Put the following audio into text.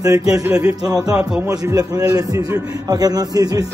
C'est avec elle je voulais vivre trop longtemps. Pour moi, j'ai vu la prunelle de ses yeux. En regardant ses yeux,